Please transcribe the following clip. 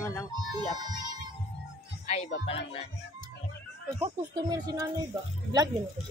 Ng kuya. Ay, iba pa lang nanay. Pagka customer si nanay ba? Vlog din ko.